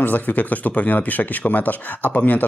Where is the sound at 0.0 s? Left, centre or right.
Left.